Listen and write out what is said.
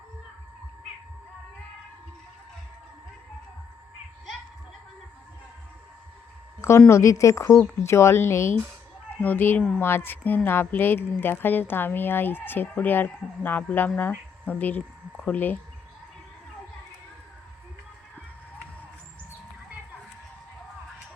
এখন নদীতে খুব জল নেই, নদীর মাঝখানে নামলে দেখা যেত। আমি আর ইচ্ছে করে আর নামলাম না নদীর খোলে।